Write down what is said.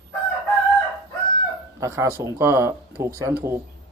ราคาส่งก็ถูกแสนถูก